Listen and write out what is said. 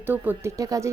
তো প্রত্যেকটা কাজের।